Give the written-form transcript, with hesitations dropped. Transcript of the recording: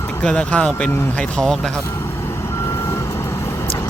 สติ๊กเกอร์ด้านข้างเป็นไฮทอล์กนะครับ